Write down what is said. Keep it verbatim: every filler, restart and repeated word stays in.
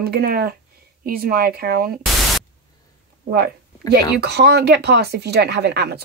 I'm gonna use my account. Whoa. Yeah, you can't get past if you don't have an Amazon.